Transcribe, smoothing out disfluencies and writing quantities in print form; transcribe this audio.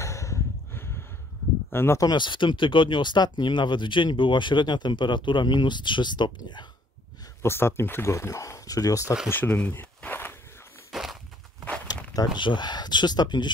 Natomiast w tym tygodniu ostatnim, nawet w dzień, była średnia temperatura minus 3 stopnie. W ostatnim tygodniu, czyli ostatnie 7 dni. Także 350.